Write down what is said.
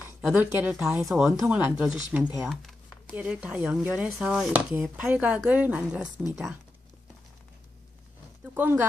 8개를 다 해서 원통을 만들어 주시면 돼요. 개를 다 연결해서 이렇게 팔각을 만들었습니다. 뚜껑과